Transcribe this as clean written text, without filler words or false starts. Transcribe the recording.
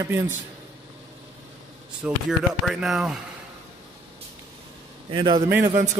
Champions still geared up right now. And the main event's